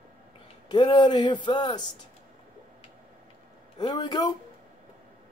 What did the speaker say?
Get out of here fast. Here we go.